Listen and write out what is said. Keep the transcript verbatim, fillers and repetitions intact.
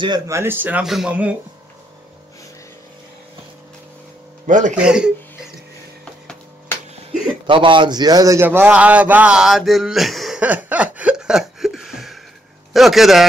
زياد معلش أنا عبد المأمون. مالك يا طبعا زيادة يا جماعة بعد ال أيوه كده.